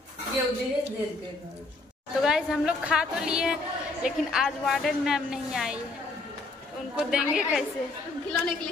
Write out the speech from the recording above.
तो गाइस हम लोग खा तो लिए हैं, लेकिन आज वार्डन मैम नहीं आई है, उनको देंगे कैसे? खिलौने के लिए।